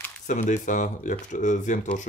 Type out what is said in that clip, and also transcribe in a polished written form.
7 Daysa, jak zjem, to.